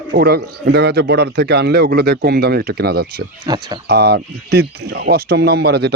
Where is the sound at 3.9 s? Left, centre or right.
Right.